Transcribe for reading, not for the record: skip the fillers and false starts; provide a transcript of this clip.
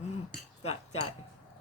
สะใจ